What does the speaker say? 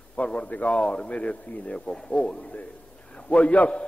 परवरदिगार मेरे सीने को खोल दे। व।